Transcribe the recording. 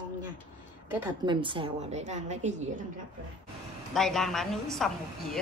Nha. Cái thịt mềm xèo à, để Lan lấy cái dĩa Lan gắp ra. Đây Lan đã nướng xong một dĩa.